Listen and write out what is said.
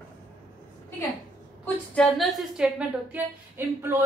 ठीक है, कुछ जनरल सी स्टेटमेंट होती है।